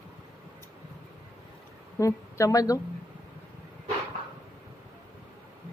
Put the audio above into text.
चम्मच दो।